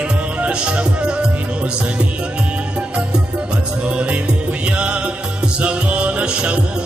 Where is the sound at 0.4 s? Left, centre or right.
Right.